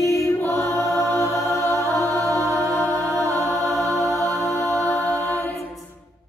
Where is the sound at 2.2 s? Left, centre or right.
Right.